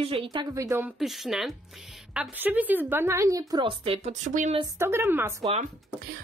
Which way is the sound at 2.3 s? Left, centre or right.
Right.